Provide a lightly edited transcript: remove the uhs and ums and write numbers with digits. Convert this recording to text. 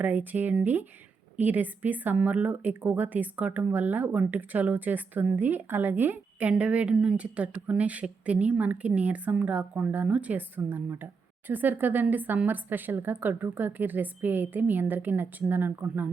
Try చేయండి. ఈ recipe సమ్మర్లో ఎక్కువగా తీసుకోవటం వల్ల ఒంటికి చలువ చేస్తుంది. అలాగే ఎండవేడి నుంచి తట్టుకునే శక్తిని మనకి నీరసం రాకుండాను చేస్తుంది అనమాట. చూసారు కదండి, సమ్మర్ స్పెషల్గా కద్దు కా ఖీర్ రెసిపీ అయితే మీ అందరికీ నచ్చిందని అనుకుంటున్నాను.